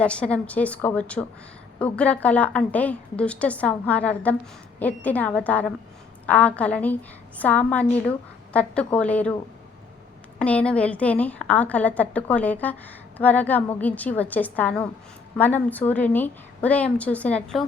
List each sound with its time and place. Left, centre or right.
0.0 s a woman's voice: centre
10.3 s a woman's voice: centre